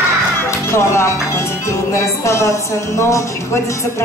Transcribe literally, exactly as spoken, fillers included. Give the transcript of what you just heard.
Ну а нам хоть и трудно расставаться, но приходится.